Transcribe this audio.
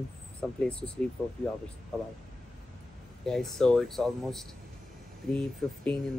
Some place to sleep for a few hours. Bye bye. Guys, so it's almost 3:15 in